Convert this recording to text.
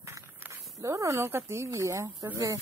Loro non cattivi, perché.